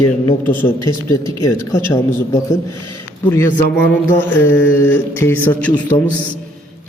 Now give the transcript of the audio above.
Noktası olarak tespit ettik. Evet, kaçağımızı bakın. Buraya zamanında tesisatçı ustamız.